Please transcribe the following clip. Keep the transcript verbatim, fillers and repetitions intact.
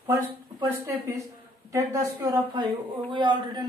First, first step is take the square of five. We already.